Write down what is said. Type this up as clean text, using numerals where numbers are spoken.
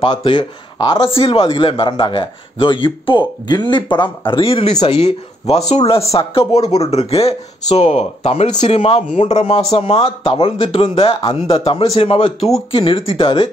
பார்த்து அரசியல்வாதிகளை மிரண்டாங்க. இதோ இப்போ கில்லி படம் ரீ ரிலீஸ் ஆகி வசூலில் சக்க போர்டு போட்டுட்டு இருக்கு. ஸோ தமிழ் சினிமா 3.5 மாசமா தவழ்ந்துட்டு இருந்த அந்த தமிழ் சினிமாவை தூக்கி நிறுத்திட்டாரு.